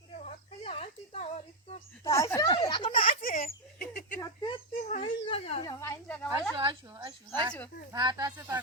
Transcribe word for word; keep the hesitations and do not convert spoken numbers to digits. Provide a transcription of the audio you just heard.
এখন আছে। আসো আসো আসো, ভাত আছে।